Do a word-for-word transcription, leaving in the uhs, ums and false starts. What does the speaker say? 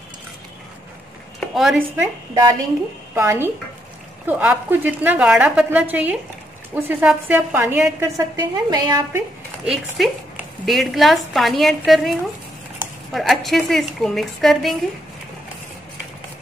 और इसमें डालेंगे पानी। तो आपको जितना गाढ़ा पतला चाहिए उस हिसाब से आप पानी ऐड कर सकते हैं। मैं यहाँ पे एक से डेढ़ ग्लास पानी ऐड कर रही हूँ और अच्छे से इसको मिक्स कर देंगे।